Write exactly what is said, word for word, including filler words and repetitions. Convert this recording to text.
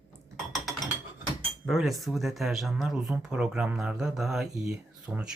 Böyle sıvı deterjanlar uzun programlarda daha iyi sonuç.